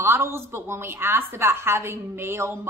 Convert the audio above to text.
Models, but when we asked about having male